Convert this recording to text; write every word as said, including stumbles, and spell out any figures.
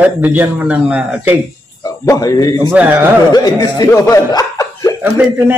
Bigyan mo ng ah, cake. Bah, eh, Aba, oo. Hindi ba? Abay, ito na.